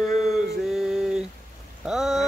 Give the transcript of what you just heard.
Susie. Hi.